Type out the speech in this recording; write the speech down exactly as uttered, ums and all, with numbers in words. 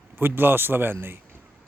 Будь благословенний.